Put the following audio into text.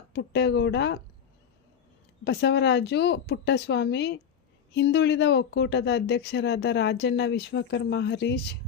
ಪುಟ್ಟೇಗೌಡ, ಬಸವರಾಜು, ಪುಟ್ಟಸ್ವಾಮಿ, ಹಿಂದುಳಿದ ಒಕ್ಕೂಟದ ಅಧ್ಯಕ್ಷರಾದ ರಾಜಣ್ಣ, ವಿಶ್ವಕರ್ಮ, ಹರೀಶ್.